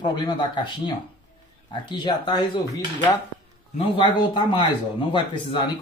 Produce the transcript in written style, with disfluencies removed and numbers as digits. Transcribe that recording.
Problema da caixinha, ó. Aqui já tá resolvido, já não vai voltar mais, ó. Não vai precisar nem